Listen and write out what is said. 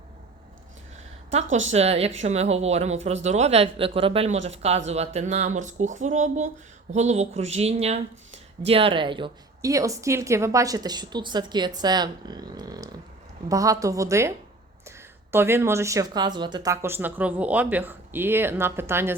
Також, якщо ми говоримо про здоров'я, корабель може вказувати на морську хворобу, головокружіння, діарею. І оскільки ви бачите, що тут все-таки це багато води, то він може ще вказувати також на кровообіг і на питання.